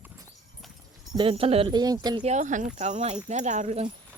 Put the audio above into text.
เดินเตลิดแล้วยังจะเลี้ยวหันกลับมาอีกนะดาวเรือง